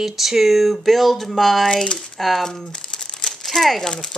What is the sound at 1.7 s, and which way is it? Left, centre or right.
Speech, centre.